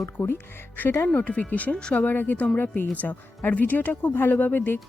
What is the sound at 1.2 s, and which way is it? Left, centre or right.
Speech, left.